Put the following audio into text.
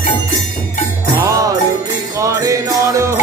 আরতি করে নর।